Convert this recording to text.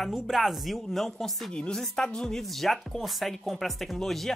No Brasil não consegui. Nos Estados Unidos já consegue comprar essa tecnologia.